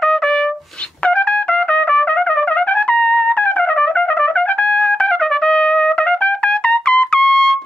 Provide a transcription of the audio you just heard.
(no speech)